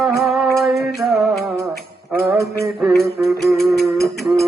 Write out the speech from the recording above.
হয় না, আমি জেনে গেছি।